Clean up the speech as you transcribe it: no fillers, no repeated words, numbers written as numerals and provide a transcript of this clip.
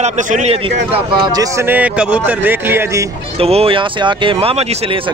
आपने सुन लिया जी, जिसने कबूतर देख लिया जी तो वो यहाँ से आके मामा जी से ले सकते।